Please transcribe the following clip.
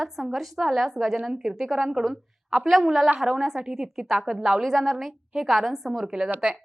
संघर्ष झाल्यास गजानन कीर्तिकरांकडून आपल्या मुलाला हरवण्यासाठी तितकी ताकद लावली जाणार नाही, हे कारण समोर केलं जात आहे.